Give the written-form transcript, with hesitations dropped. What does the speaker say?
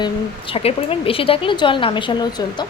শাকের পরিমাণ বেশি থাকলে জল না মেশালেও চলতো।